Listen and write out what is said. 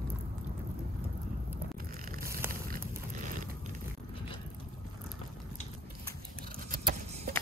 (no speech)